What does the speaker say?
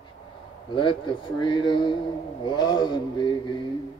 Let the freedom loving begin.